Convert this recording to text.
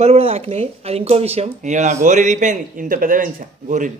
కూడా తాకినాయి, అది ఇంకో విషయం. ఇక నా గోరి రీపోయింది, ఇంత పెద్ద పెంచా గోరి.